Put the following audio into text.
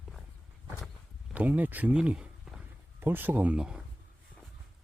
동네 주민이 볼 수가 없노.